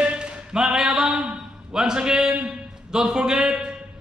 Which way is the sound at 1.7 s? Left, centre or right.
Centre.